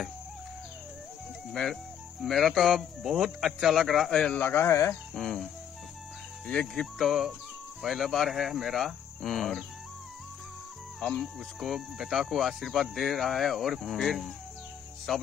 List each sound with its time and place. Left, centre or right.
1.5 s speech: centre
4.4 s speech: left
5.1 s speech: centre
7.1 s speech: centre
11.0 s speech: centre
11.3 s speech: centre